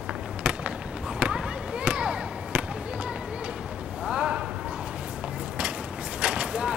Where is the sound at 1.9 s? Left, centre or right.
Right.